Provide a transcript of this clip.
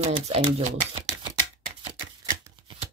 Angels.